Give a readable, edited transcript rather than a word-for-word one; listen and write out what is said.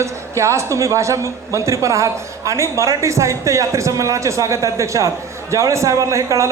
की आज तुम्ही भाषा मंत्री पण आहात आणि मराठी साहित्य यात्री संमेलनाचे स्वागत अध्यक्ष आहात. ज्यावेळेस साहेबांना हे कळालं.